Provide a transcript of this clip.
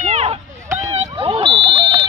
Oh!